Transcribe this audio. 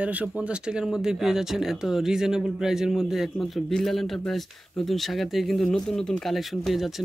1350 টাকার মধ্যেই পেয়ে যাচ্ছেন এত রিজনেবল প্রাইজের মধ্যে। একমাত্র বিল্লাল এন্টারপ্রাইজ নতুন শাখা থেকে কিন্তু নতুন নতুন কালেকশন পেয়ে যাচ্ছেন।